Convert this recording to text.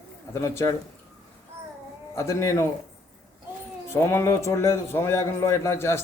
అతను వచ్చాడు. అతను నేను సోమంలో చూడలేదు, సోమయాగంలో ఎట్లా చేస్తాడు.